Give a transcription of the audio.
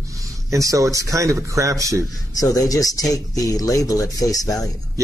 And so it's kind of a crapshoot. So they just take the label at face value.